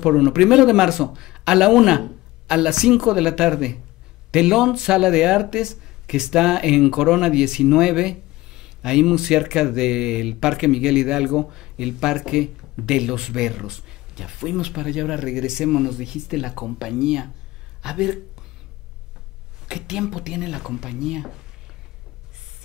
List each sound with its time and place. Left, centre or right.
0.0 s speech: centre
19.7 s speech: centre